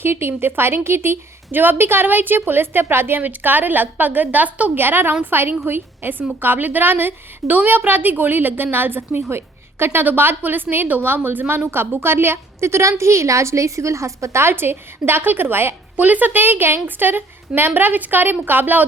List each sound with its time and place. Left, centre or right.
0.0 s a woman's voice: right
3.2 s a woman's voice: right
4.8 s a woman's voice: right
14.4 s a woman's voice: right
16.0 s a woman's voice: right